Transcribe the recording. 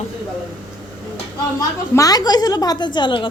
মা কইছিল ভাতের চালের কথা।